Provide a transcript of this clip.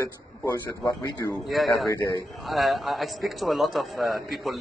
Posset what we do every day? I speak to a lot of people.